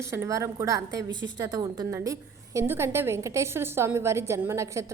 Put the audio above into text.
శనివారం కూడా అంతే విశిష్టత ఉంటుందండి. ఎందుకంటే వెంకటేశ్వర స్వామి వారి జన్మ నక్షత్రం.